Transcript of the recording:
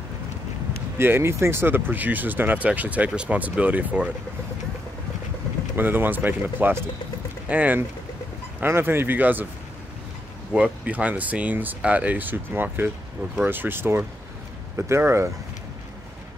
Yeah, anything so the producers don't have to actually take responsibility for it when they're the ones making the plastic. And I don't know if any of you guys have worked behind the scenes at a supermarket or grocery store, but there are